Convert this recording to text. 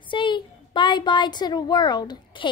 Say bye-bye to the world,